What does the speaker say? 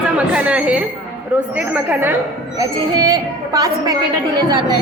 मखाना आहे, रोस्टेड मखाना. याचे हे 5 पॅकेट दिले जात आहेत.